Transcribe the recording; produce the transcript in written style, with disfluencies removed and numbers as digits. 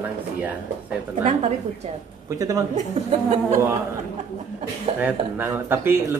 Tenang sih ya, saya tenang. Tenang tapi pucat. Pucat emang? Wah, saya tenang, tapi.